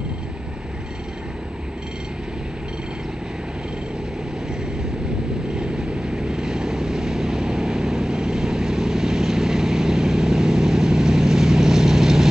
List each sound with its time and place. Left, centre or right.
5.6 s vehicle: centre